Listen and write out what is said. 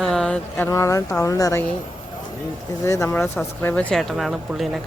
എറണാകുളം ടൗണിലിറങ്ങി. ഇത് നമ്മുടെ സബ്സ്ക്രൈബർ ചേട്ടനാണ്. പുള്ളീനെ.